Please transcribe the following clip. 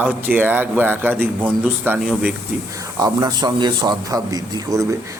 হচ্ছে এক বা একাধিক বন্ধুস্থানীয় ব্যক্তি আপনার সঙ্গে সদ্ভাব বৃদ্ধি করবে।